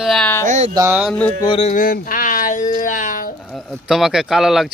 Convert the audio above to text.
এই দান করবেন। তোমাকে কালো লাগছে।